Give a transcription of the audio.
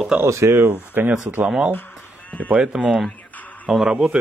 Болталась, я ее в конец отломал, и поэтому он работает.